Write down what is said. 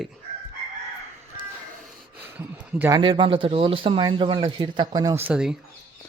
John Deere బండ్లతో పోలిస్తే మహేంద్ర బండ్లకు heat తక్కువనే వస్తుంది.